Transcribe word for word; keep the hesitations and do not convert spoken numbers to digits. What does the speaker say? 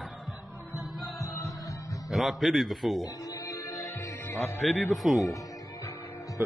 And I pity the fool. I pity the fool. But